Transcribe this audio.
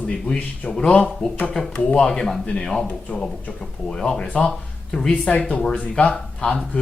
무의식적으로 목적격 보어하게 만드네요. 목적어가 목적격 보어요. 그래서 to recite the words니까 단 그.